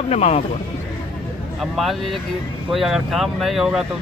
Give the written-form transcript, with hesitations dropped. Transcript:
अपने मामा को। अब मान लीजिए कि कोई अगर काम नहीं होगा तो।